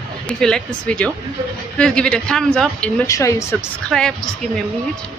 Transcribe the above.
If you like this video, please give it a thumbs up and make sure you subscribe. Just give me a minute.